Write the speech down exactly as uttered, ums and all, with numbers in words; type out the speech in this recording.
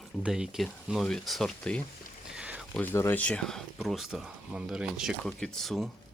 Деякі нові сорти. Ось, до речі, просто мандаринчик Окіцу.